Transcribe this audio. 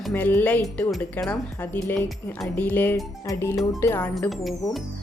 മെല്ലെ ഇട്ട് കൊടുക്കണം, അടിയിലോട്ട് ആണ്ട് പോകും.